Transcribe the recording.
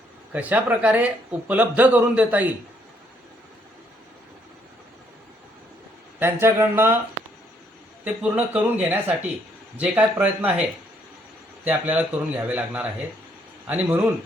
कशा प्रकारे उपलब्ध करून देता येईल, त्यांच्याकडनं ते पूर्ण करून घेण्यासाठी जे काय प्रयत्न आहे ते आपल्याला करून घ्यावे लागणार आहेत. आणि म्हणून.